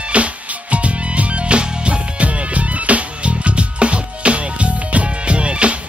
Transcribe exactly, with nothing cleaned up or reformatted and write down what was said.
(no speech)